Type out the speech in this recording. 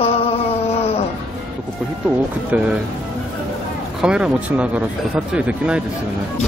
ここ人多くてカメラ持ちながらちょっと撮影できないですよね。